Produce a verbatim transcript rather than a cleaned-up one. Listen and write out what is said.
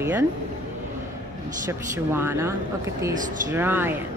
In Shipshewana. Look at these giant.